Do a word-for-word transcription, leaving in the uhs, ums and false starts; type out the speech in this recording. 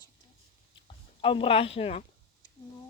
Ображена. Ну.